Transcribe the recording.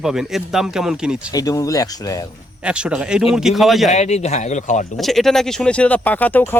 পাবেন। এর দাম কেমন কি নিচ্ছে? এই ডুমুরগুলো 100 টাকা করে। 100 টাকা। এই ডুমুর কি খাওয়া যায়? হ্যাঁ, এগুলো খাওয়ার ডুমুর। আচ্ছা, এটা নাকি শুনেছি দাদা পাকাতেও খাওয়া।